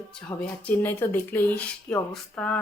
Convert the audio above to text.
হবে। আর চেন্নাই তো দেখলে ইস কি অবস্থা।